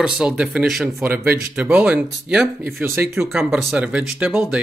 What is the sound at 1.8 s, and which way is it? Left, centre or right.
Speech, centre.